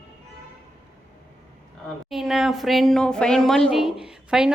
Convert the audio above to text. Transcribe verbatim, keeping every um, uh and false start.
એના ફ્રેન્ડનો finally final.